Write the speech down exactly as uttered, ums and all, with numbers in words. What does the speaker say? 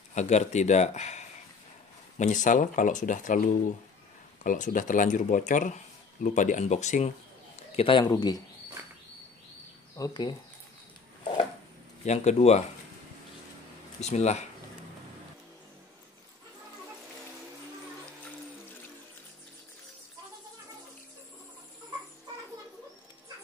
Agar tidak menyesal kalau sudah terlalu, kalau sudah terlanjur bocor, lupa di unboxing, kita yang rugi. Oke. Yang kedua, bismillah.